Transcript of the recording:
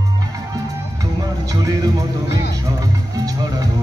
তোমার চুলের মতো মেঘ ছড়ানো।